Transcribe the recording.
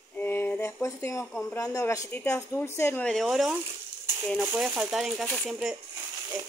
Después estuvimos comprando galletitas dulces, 9 de oro, que no puede faltar en casa siempre.